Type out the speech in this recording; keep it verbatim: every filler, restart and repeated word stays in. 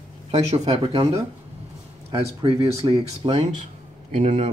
Place your fabric under, as previously explained in an